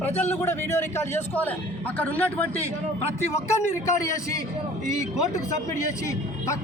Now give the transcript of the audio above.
ప్రజలను కూడా video record చేసుకోవాలి. అక్కడ ఉన్నటువంటి ప్రతి ఒక్కరిని రికార్డ్ చేసి ఈ కోర్టుకు సబ్మిట్ చేసి.